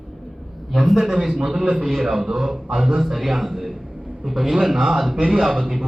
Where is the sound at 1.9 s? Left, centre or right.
Centre.